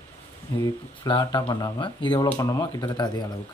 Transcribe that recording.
இது ஃப்ளாட்டாக பண்ணாமல் இது எவ்வளோ பண்ணோமோ கிட்டத்தட்ட அதே அளவுக்கு.